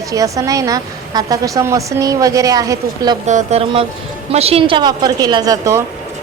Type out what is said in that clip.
असं नाही ना. आता कसं मसनी वगैरे आहेत उपलब्ध, तर मग मशीनचा वापर केला जातो.